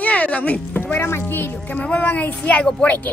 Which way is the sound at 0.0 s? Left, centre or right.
Centre.